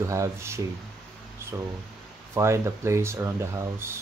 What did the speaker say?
To have shade. So find a place around the house.